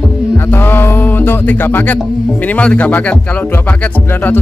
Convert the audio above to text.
Atau untuk 3 paket, minimal 3 paket. Kalau 2 paket 900.